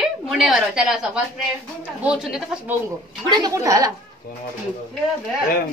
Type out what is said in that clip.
ମୁଣ୍ଡେ ମାର। ଚାଲ ଆସ, ଫାର୍ଷ୍ଟ ବୋଉ ଅଛନ୍ତି ତ, ଫାର୍ଷ୍ଟ ବୋଉଙ୍କୁ। ଗୁଟେ ତ କୋଉଠା ହେଲା?